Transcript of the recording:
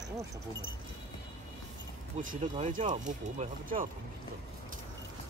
哦，小薄麦，我骑得高也叫，莫薄麦它不叫，他们听着。